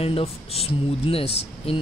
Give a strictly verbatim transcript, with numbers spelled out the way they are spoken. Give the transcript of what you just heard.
Kind of smoothness in.